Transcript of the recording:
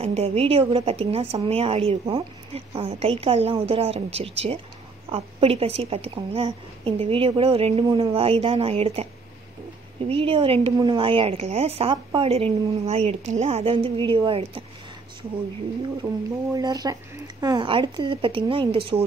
இந்த வீடியோ கூட பார்த்திங்கன்னா செம்மையாக ஆடி இருக்கும். கை கால்லாம் உதற ஆரம்பிச்சிருச்சு. அப்படி பசி பார்த்துக்கோங்களேன். இந்த வீடியோ கூட ஒரு 2-3 வாய் தான் நான் எடுத்தேன். வீடியோ 2-3 வாயாக எடுக்கலை, சாப்பாடு 2-3 வாய் எடுத்தேன்ல, அதை வந்து வீடியோவாக எடுத்தேன். ஸோ ஐயோ ரொம்ப உளர்றேன். அடுத்தது பார்த்திங்கன்னா இந்த சோறு.